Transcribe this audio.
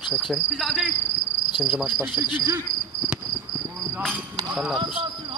Çekim. İkinci maç başladı şimdi. Sen ne yapıyorsun?